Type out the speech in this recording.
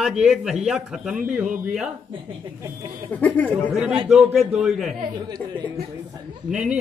आज एक भैया खत्म भी हो गया तो फिर भी दो के दो ही रहेंगे। नहीं।